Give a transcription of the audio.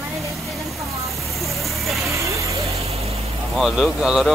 Oh, look, a lot.